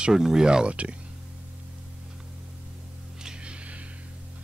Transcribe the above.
Certain reality.